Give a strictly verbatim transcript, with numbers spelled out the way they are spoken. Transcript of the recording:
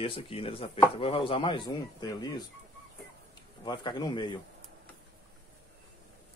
Esse aqui, né, dessa peça. Agora vai usar mais um T liso. Vai ficar aqui no meio.